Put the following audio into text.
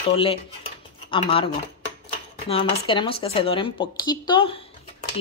Atole amargo. Nada más queremos que se doren poquito.